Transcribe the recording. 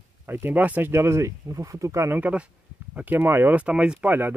Aí tem bastante delas aí. Não vou futucar não, que elas aqui é maior, elas tá mais espalhada.